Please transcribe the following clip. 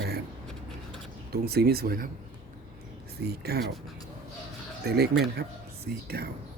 8ตรงสีไม่สวยครับ 49 แต่เลขแม่นครับ 49